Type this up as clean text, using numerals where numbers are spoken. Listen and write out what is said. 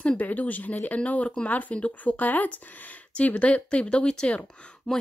نبعدوا وجهنا، لأنه راكم عارفين دوك الفقاعات تيبداو يطيروا.